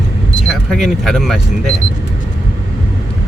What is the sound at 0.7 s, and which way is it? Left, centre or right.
Speech, centre.